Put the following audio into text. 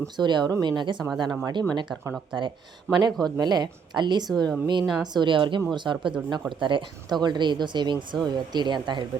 ಸೂರ್ಯ ಅವರು ಮೀನಾಗೆ ಸಮಾಧಾನ ಮಾಡಿ ಮನೆಗೆ ಕರ್ಕೊಂಡು ಹೋಗ್ತಾರೆ. ಮನೆಗೆ ಹೋದ್ಮೇಲೆ ಅಲ್ಲಿ ಮೀನಾ ಸೂರ್ಯ ಅವ್ರಿಗೆ 3000 ರೂಪಾಯಿ ದುಡ್ಡನ್ನ ಕೊಡ್ತಾರೆ. ತಗೊಳ್ರಿ, ಇದು ಸೇವಿಂಗ್ಸು, ಎತ್ತಿಡಿ ಅಂತ ಹೇಳ್ಬಿಟ್ಟು.